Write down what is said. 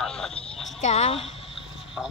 Tsis kam.